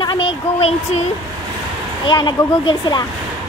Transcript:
Na kami going to, ayan, nag-google sila.